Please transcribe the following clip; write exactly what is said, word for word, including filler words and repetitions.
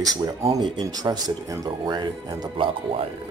We're only interested in the red and the black wire.